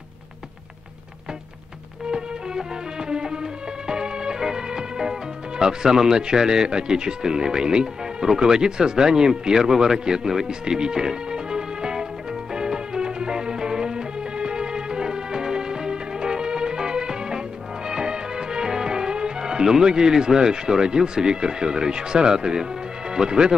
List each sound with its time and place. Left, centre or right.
2.0 s music: right
5.6 s speech: right
12.5 s music: right
17.8 s speech: right